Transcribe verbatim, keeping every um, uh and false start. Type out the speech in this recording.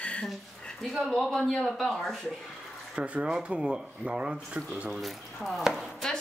一个萝卜捏了半碗水。这水要通过捞上这个时候的。啊，在。